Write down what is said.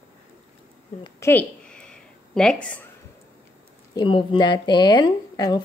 Okay. Next, i-move natin ang